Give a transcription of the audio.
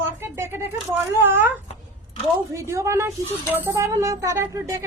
বরকে ডেকে ডেকে বলো, বউ ভিডিও বানায়, কিছু বলতে পারবে না, তারা একটু ডেকে।